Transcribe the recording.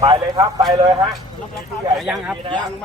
ไปเลยครับไปเลยฮะ ยังครับ ยัง